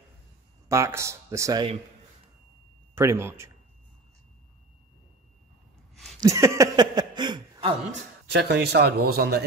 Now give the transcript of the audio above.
Back's the same, pretty much. And check on your sidewalls on the